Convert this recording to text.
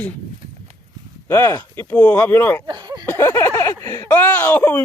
เอออีปูครับพี่น้อง เออ